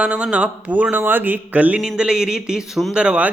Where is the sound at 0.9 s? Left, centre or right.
Right.